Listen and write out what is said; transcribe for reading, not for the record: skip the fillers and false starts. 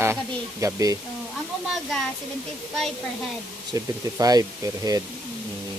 Gabi. Gabi. Oh, ang umaga, 75 per head. 75 per head.